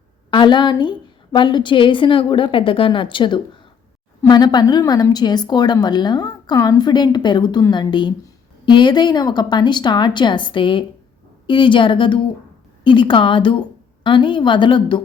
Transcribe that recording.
అలా అని వాళ్ళు చేసినా కూడా పెద్దగా నచ్చదు. మన పనులు మనం చేసుకోవడం వల్ల కాన్ఫిడెంట్ పెరుగుతుందండి. ఏదైనా ఒక పని స్టార్ట్ చేస్తే ఇది జరగదు, ఇది కాదు అని వదలొద్దు.